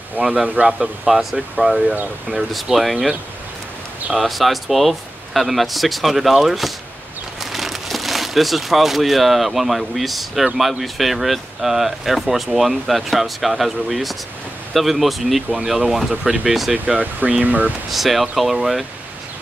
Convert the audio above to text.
One of them is wrapped up in plastic, probably when they were displaying it. Size 12, had them at $600. This is probably one of my least, or my least favorite Air Force One that Travis Scott has released. Definitely the most unique one. The other ones are pretty basic cream or sail colorway.